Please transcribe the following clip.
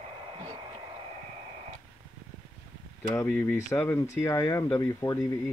WB7 TIM W4DVE.